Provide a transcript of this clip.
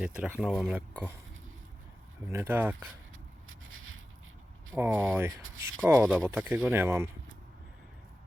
Nie trachnąłem lekko. Pewnie tak. Oj, szkoda, bo takiego nie mam.